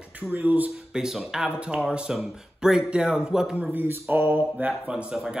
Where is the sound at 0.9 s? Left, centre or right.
Centre.